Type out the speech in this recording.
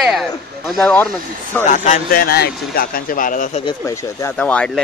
और नजदीक. काकांचे ना, ऍक्च्युली काकांचे 12 तासाचेच पैसे होते, आता वाढले.